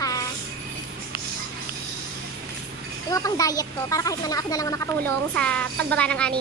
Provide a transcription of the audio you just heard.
Yung mga pang-diet ko, para kahit man lang ako na lang ang makatulong sa pagbaba ng aming